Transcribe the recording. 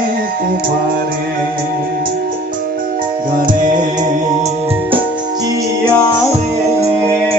Pupare gane kiare.